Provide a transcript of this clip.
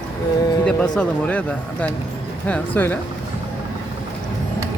Bir de basalım oraya da ben. He, söyle.